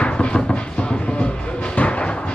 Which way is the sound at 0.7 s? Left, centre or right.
Left.